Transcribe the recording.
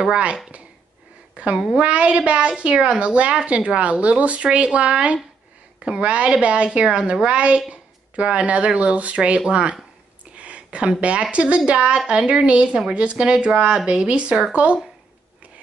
Right. Come right about here on the left and draw a little straight line. Come right about here on the right, draw another little straight line. Come back to the dot underneath and we're just going to draw a baby circle.